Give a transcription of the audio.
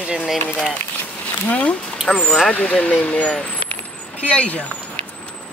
You didn't name me that. Hmm? I'm glad you didn't name me that. Kiasia.